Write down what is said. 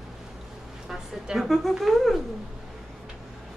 Sit down.